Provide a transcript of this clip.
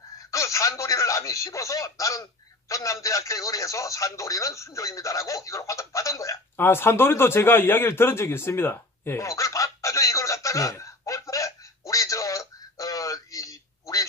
그 산돌이를 남이 씹어서 나는 전남대학교에 의뢰해서 산돌이는 순종입니다라고 이걸 받은 거야. 아, 산돌이도 제가 이야기를 들은 적이 있습니다. 예. 그걸 받아줘 이걸 갖다가 예. 어제 우리 우리.